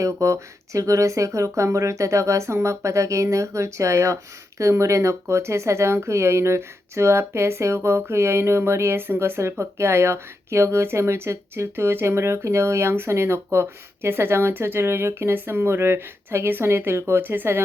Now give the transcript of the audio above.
세우고 질그릇에 거룩한 물을 떠다가 성막 바닥에 있는 흙을 취하여 그 물에 넣고 제사장은 그 여인을 주 앞에 세우고 그 여인의 머리에 쓴 것을 벗게 하여 기억의 제물 즉 질투의 제물을 그녀의 양손에 넣고 제사장은 저주를 일으키는 쓴물을 자기 손에 들고 제사장.